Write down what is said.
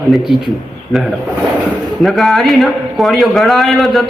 અને ચીચું લહડો નકા હારી ને કોળીઓ ગળાયેલો જતો.